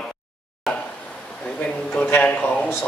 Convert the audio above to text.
เป็นตัวแทนของส.